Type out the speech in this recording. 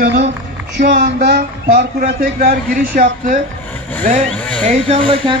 Şu anda parkura tekrar giriş yaptı ve heyecanla kendini